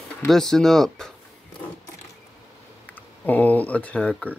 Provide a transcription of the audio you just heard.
Listen up, all attackers.